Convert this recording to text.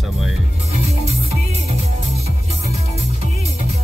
Sabay.